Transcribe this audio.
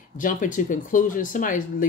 Jumping to conclusions. Somebody's